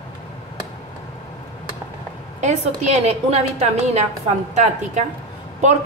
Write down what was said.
Eso tiene una vitamina fantástica.